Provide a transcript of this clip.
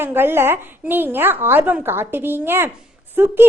நீங்க ஆர்வம் காட்டுவீங்க. சுக்கிரன்.